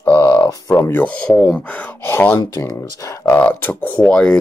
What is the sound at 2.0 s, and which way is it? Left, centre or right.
Speech, left.